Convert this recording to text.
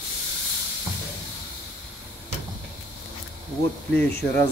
Вот тлеющая.